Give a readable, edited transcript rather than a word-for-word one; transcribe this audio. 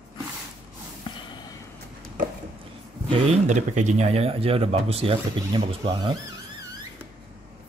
Oke, dari packagingnya aja udah bagus ya, packagingnya bagus banget.